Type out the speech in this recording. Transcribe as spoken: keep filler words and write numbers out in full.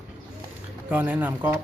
ก็แนะนำก็